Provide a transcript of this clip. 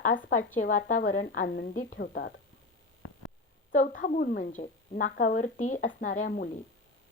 आसपासचे वातावरण आनंदी ठेवतात. चौथा गुण म्हणजे नाकावर तीळ असणाऱ्या मुली.